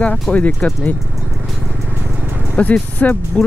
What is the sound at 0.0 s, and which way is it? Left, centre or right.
Speech, left.